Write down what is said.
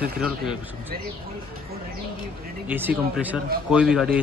AC compressor, कोई भी गाड़ी।